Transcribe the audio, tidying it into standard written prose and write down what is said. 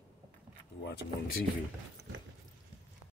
We watch them on TV.